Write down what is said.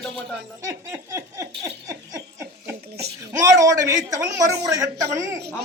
மாடோடு மேய்த்தவன் மறுமுறை கட்டவன்.